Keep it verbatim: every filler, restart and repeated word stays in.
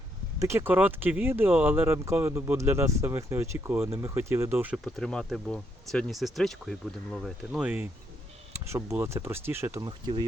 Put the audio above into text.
Таке коротке відео, але ранкове, ну, бо для нас самих неочікуване. Ми хотіли довше потримати, бо сьогодні сестричкою будемо ловити. Ну і щоб було це простіше, то ми хотіли її.